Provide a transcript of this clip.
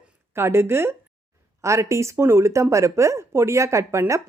கடுகு, 1/2 டீஸ்பூன் உளுத்தம் பருப்பு, பொடியாக கட் பண்ண.